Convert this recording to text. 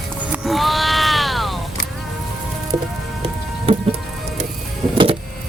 Wow!